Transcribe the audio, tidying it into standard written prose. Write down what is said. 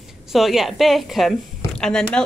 So yeah, bake them and then melt.